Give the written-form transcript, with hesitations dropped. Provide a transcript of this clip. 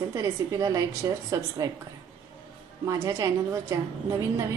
तर रेसिपीला like, share, subscribe करा. माझ्या चॅनलवरच्या नवीन नवीन.